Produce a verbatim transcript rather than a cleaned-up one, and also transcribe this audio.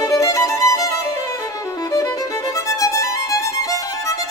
(no speech)